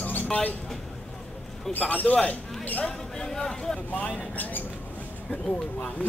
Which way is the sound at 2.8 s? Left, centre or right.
Centre.